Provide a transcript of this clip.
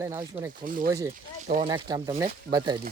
લઈને આવીશું અને ખુલ્લું હશે તો નેક્સ્ટ ટાઈમ તમને બતાવી દઈશ.